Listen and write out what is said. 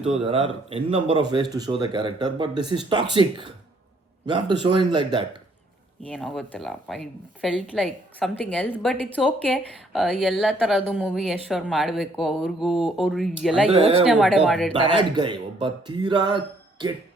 There are n number of ways to show the character, but this is toxic. You have to show him like that. ಏನೋ ಗೊತ್ತಿಲ್ಲಪ್ಪ, it felt like something else, but it's okay. ಎಲ್ಲ ಥರದ್ದು movie Yash ಅವ್ರು ಮಾಡಬೇಕು. ಅವ್ರಿಗೂ ಅವರು ಎಲ್ಲ ಯೋಚನೆ ಮಾಡೇ ಮಾಡಿರ್ತಾರೆ. ಬ್ಯಾಡ್ ಗೈ, ಒಬ್ಬ ತೀರಾ ಕೆಟ್ಟ.